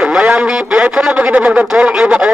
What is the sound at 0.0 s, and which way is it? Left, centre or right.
A man's voice, centre.